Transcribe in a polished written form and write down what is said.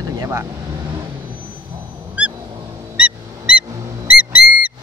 Nhẹ bà.